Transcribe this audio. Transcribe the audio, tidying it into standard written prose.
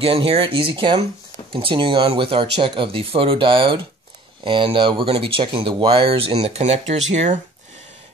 Again here at EasyChem, continuing on with our check of the photodiode, and we're going to be checking the wires in the connectors here.